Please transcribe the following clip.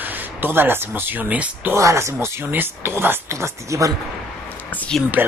Todas las emociones, todas las emociones, todas, todas te llevan siempre.